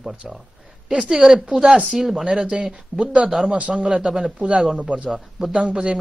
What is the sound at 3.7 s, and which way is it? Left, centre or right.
A man's voice, right.